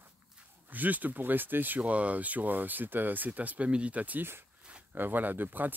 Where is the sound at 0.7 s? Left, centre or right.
Right.